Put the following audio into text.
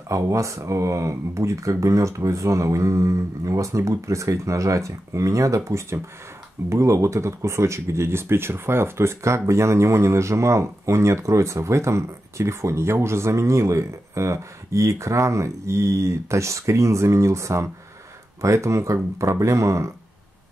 А у вас будет как бы мертвая зона, у вас не будет происходить нажатие. У меня, допустим, было вот этот кусочек, где диспетчер файлов, то есть как бы я на него ни нажимал, он не откроется. В этом телефоне я уже заменил и экран, и тачскрин заменил сам. Поэтому как бы проблема.